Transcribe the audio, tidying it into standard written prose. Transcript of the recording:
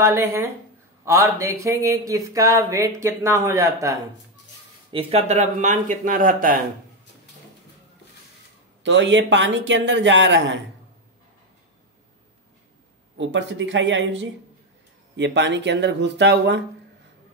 वाले हैं और देखेंगे कि इसका वेट कितना हो जाता है, इसका द्रव्यमान कितना रहता है। तो ये पानी के अंदर जा रहा है, ऊपर से दिखाइए आयुष जी, ये पानी के अंदर घुसता हुआ।